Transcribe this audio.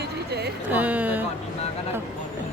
เออ ก่อนบินมาก็นั่ง